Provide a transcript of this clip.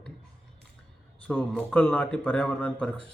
So మొక్కలు నాటి పర్యావరణాన్ని.